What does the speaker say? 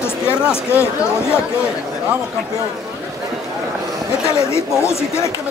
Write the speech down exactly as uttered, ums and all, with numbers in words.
Tus piernas, ¿qué? ¿Tu rodilla qué? Vamos, campeón. Métele ritmo, Uzi, tienes que meter.